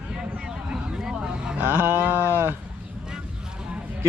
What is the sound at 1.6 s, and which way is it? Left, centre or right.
Speech, right.